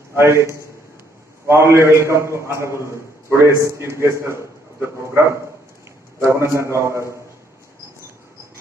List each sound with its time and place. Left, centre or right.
0.1 s a man's voice: right